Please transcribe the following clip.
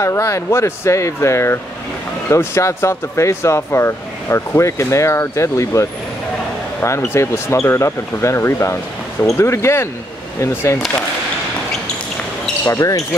Ryan, what a save there. Those shots off the face-off are quick and they are deadly, but Ryan was able to smother it up and prevent a rebound. So we'll do it again in the same spot. Barbarians win.